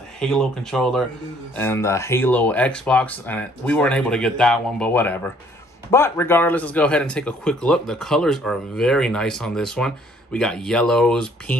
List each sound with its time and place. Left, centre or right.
0.2 s speech: centre